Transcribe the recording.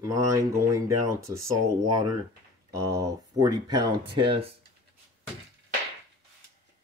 Line going down to salt water, 40-pound test.